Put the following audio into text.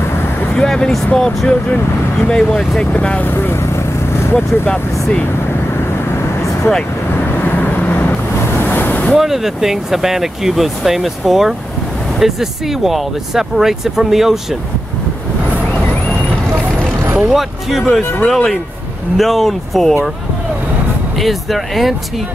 If you have any small children, you may want to take them out of the room. What you're about to see is frightening. One of the things Havana, Cuba is famous for is the seawall that separates it from the ocean. But what Cuba is really known for is their antique